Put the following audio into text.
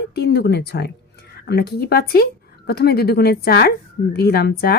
3 দুগুণে 6। আমরা কি কি পাচ্ছি? প্রথমে 2 দুগুণে 4 দিলাম 4।